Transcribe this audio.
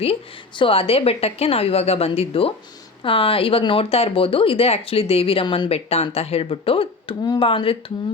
So ಅದೇ ಬೆಟ್ಟಕ್ಕೆ ನಾವು ಇವಾಗ ಬಂದಿದ್ದು. ಇವಾಗ ನೋಡ್ತಾ ಇರ್ಬೋದು, ಇದೇ ಆ್ಯಕ್ಚುಲಿ ದೇವಿರಮ್ಮನ ಬೆಟ್ಟ ಅಂತ ಹೇಳ್ಬಿಟ್ಟು. ತುಂಬ ಅಂದರೆ ತುಂಬ.